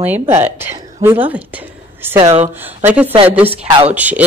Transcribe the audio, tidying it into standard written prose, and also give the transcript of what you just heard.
But we love it. So, like I said, this couch